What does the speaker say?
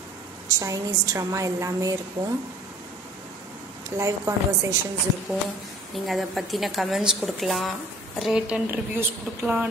Chinese drama எல்லாமே இருக்கும். Live conversations இருக்கும். நீங்கள் அதை பற்றின கமெண்ட்ஸ் கொடுக்கலாம், rate and reviews கொடுக்கலாம்.